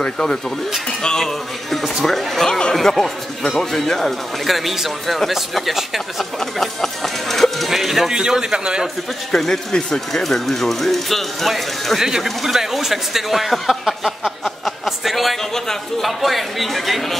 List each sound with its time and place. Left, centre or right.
0.0 s speech: left
1.0 s speech: centre
4.5 s speech: centre
8.1 s a man's voice: centre
9.5 s speech: centre
9.9 s speech: centre
15.5 s speech: centre
16.1 s speech: centre